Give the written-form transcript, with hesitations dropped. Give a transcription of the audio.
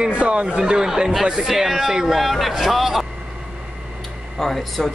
Songs and doing things like the KMC one. Alright, so.